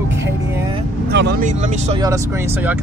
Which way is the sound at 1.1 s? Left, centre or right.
Right.